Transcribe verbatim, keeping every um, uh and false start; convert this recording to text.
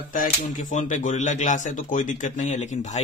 लगता है कि उनके फोन पे गोरिल्ला ग्लास है तो कोई दिक्कत नहीं है, लेकिन भाई।